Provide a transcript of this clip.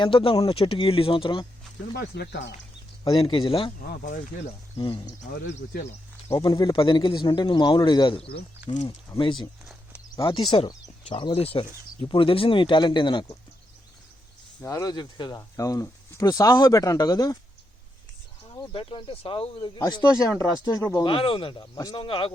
ఎంత వద్దనుకుంటున్నావు చెట్టుకి ఈల్డ్ ఈ సంవత్సరం? చిన్న బాక్స్ లెక్క. 15 కేజీలా? 15 కేలు. యావరేజ్కి వచ్చేలా. ఓపెన్ ఫీల్డ్ 15 కేజీలు తీసినంటే నువ్వు మామూలుడి కాదు. అమేజింగ్, బాగా తీశారు, చాలా బాగా తీశారు. ఇప్పుడు తెలిసింది మీ టాలెంట్ ఏంది నాకు. ఆ రోజు చెప్తే కదా. అవును, ఇప్పుడు సాహో బెటర్ అంటావు కదా? సాగు బెటర్ అంటే సాగు దగ్గర అశుతోష్ ఏమంటారు? అశుతోష్ కూడా బాగుంది. బాగానే ఉందంట, మందంగా ఆకు.